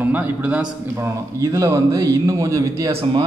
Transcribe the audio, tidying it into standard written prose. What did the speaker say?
இப்படி தான் பண்ணணும். இதில் வந்து இன்னும் கொஞ்சம் வித்தியாசமாக.